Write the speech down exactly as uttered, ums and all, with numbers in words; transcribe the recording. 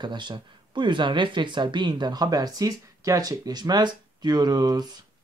Arkadaşlar. Bu yüzden refleksler beyinden habersiz gerçekleşmez diyoruz.